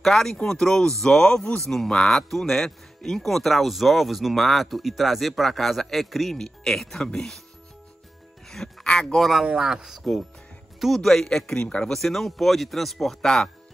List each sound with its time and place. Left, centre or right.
0.0 s speech: centre
8.5 s music: centre
9.0 s speech: centre
9.6 s speech: centre
10.8 s speech: centre; by 11.9 s left
11.9 s speech: centre